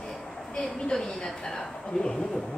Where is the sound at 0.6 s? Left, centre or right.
Centre.